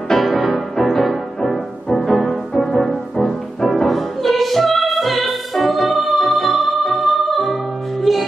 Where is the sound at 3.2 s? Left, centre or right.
Centre.